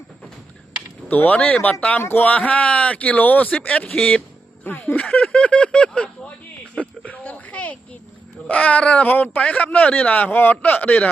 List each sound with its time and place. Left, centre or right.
1.0 s speech: left
6.7 s a sound: left
8.4 s speech: left